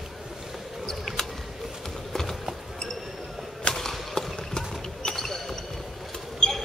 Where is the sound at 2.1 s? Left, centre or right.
Centre.